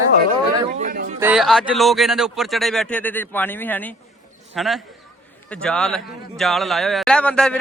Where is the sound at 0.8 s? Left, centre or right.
Right.